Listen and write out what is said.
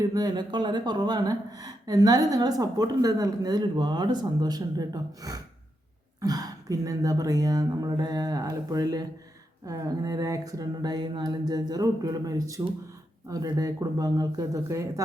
അതിനൊക്കെ വളരെ കുറവാണ്. എന്നാലും നിങ്ങളുടെ സപ്പോർട്ട് ഉണ്ടെന്ന് അറിഞ്ഞതിൽ ഒരുപാട് സന്തോഷമുണ്ട് കേട്ടോ. പിന്നെന്താ പറയുക, നമ്മളുടെ ആലപ്പുഴയിൽ അങ്ങനെ ഒരു ആക്സിഡന്റ് ഉണ്ടായി, 4-5 കുട്ടികൾ മരിച്ചു. അവരുടെ കുടുംബാംഗങ്ങൾക്ക് ഇതൊക്കെ.